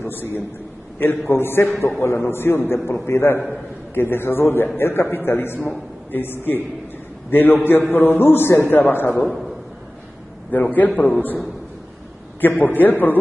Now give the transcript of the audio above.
Lo siguiente: el concepto o la noción de propiedad que desarrolla el capitalismo es que de lo que produce el trabajador, de lo que él produce, que porque él produce.